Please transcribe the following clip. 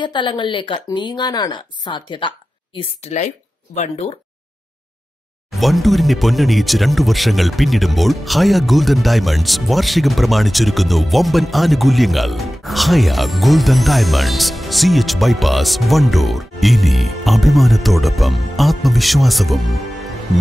തലങ്ങളിലേക്ക് നീങ്ങാനാണ് സാധ്യത. East live, Wandoor. വണ്ടൂരിനെ പൊന്നണിയിച്ച് 2 വർഷങ്ങൾ പിന്നിടുമ്പോൾ ഹയ ഗോൾഡൻ ഡയമണ്ട്സ് വാർഷികം പ്രമാണിച്ചൊരുക്കുന്നു വമ്പൻ ആനുകൂല്യങ്ങൾ. Haya golden diamonds, CH bypass, Wandoor. ഇനി അഭിമാനത്തോടൊപ്പം ആത്മവിശ്വാസവും.